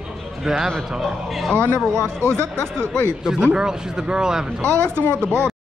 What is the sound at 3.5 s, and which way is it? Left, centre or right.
Speech, centre.